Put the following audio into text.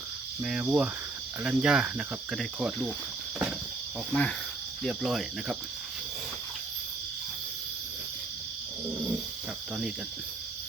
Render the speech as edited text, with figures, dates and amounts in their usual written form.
แม่วัวอรัญญานะครับ ก็ได้คลอดลูก ออกมาเรียบร้อยนะครับ ครับตอนนี้ก็